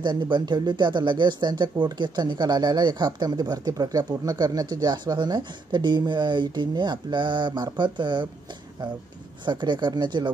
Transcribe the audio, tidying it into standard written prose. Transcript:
त्यांनी बंद ठेवली होती. आता लगेच त्यांच्या कोर्ट केसचा निकाल आलेला आहे. एका हप्त्यामध्ये भरती प्रक्रिया पूर्ण करण्याचे जे आश्वासन आहे ते DMETने आपल्या मार्फत सक्रिय करण्याचे.